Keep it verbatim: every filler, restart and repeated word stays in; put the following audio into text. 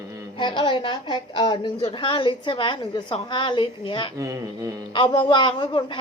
แพ็คอะไรนะแพ็คเอ่อหนึ่งจุดห้าลิตรใช่ไหมหนึ่งจุดสองห้าลิตรเงี้ย อืมอืม เอามาวางไว้บนแ